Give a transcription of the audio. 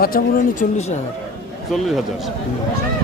বাচ্চা পুরানি 40,000। 40,000।